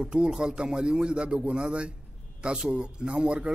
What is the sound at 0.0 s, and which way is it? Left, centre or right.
A man's voice, centre.